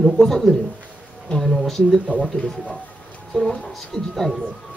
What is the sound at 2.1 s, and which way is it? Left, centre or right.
Speech, right.